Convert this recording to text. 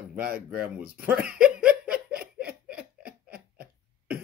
My grandma was praying.